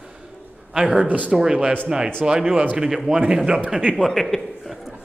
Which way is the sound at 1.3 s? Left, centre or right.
Centre.